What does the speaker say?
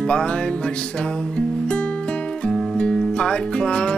By myself, I'd climb.